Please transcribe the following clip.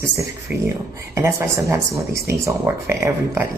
Specific for you. And that's why sometimes some of these things don't work for everybody.